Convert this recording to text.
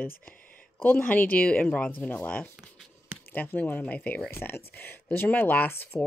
Golden Honeydew and Bronze Vanilla. Definitely one of my favorite scents. Those are my last four.